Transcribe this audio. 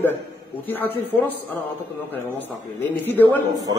ده اتيحت ليه الفرص، أنا أعتقد ان هو كان هيبقى مصنع كبير، لأن في دول.